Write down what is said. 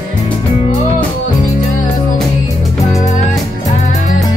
Oh, give me just one piece of pie.